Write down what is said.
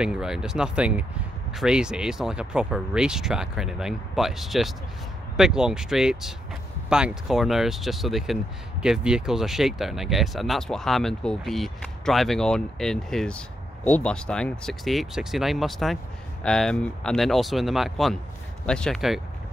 Ground. It's nothing crazy, it's not like a proper racetrack or anything, but it's just big long straights, banked corners, just so they can give vehicles a shakedown, I guess. And that's what Hammond will be driving on in his old Mustang, 68, 69 Mustang, and then also in the Mach 1. Let's check out